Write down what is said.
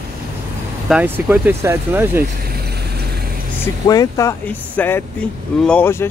Tá em 57, né, gente? 57 lojas.